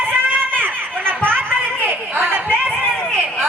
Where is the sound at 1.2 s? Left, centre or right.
Right.